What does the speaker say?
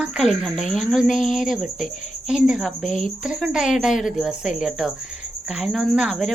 മക്കളെയും കണ്ട് ഞങ്ങൾ നേരെ വിട്ട്. എന്റെ റബ്ബേ, ഇത്രക്കും ടയേർഡായൊരു ദിവസമില്ല കേട്ടോ. കാരണം ഒന്ന് അവരെ.